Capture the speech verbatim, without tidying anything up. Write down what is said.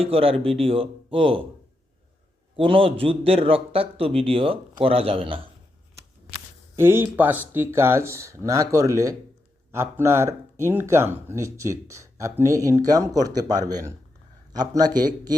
করার ভিডিও ও কোনো যুদ্ধের রক্তাক্ত ভিডিও করা যাবে না। এই পাঁচটি কাজ না করলে আপনার ইনকাম নিশ্চিত, আপনি ইনকাম করতে পারবেন। আপনাকে।